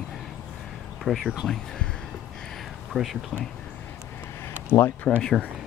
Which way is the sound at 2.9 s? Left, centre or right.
Centre.